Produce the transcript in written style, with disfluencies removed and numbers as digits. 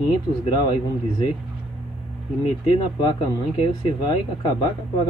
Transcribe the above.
500 graus aí, vamos dizer, e meter na placa mãe, que aí você vai acabar com a placa.